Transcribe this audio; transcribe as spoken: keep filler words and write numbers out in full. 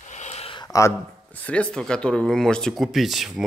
А средства, которые вы можете купить в